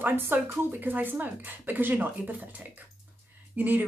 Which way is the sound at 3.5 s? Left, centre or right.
Right.